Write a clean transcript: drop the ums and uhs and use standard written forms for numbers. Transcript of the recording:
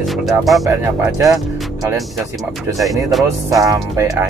Seperti apa, PR-nya apa aja, kalian bisa simak video saya ini terus sampai akhir.